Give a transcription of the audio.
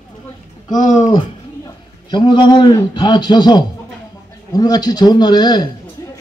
그 경로당을 다 지어서 오늘같이 좋은 날에.